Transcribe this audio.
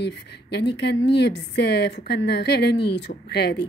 يعني كان نيه بزاف وكان غير على نيته غادي.